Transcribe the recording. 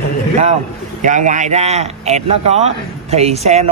Không? Rồi ngoài ra ẹt nó có thì xe.